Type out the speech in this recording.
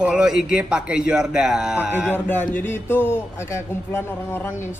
Follow IG Pakai Jordan. Pakai Jordan. Jadi itu kayak kumpulan orang-orang yang